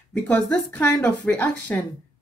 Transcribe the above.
Because this kind of reaction.